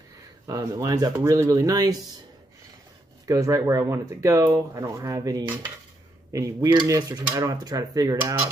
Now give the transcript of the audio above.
It lines up really, really nice. Goes right where I want it to go. I don't have any weirdness, or I don't have to try to figure it out.